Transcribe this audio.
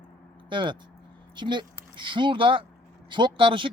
Evet. Şimdi şurada çok karışık.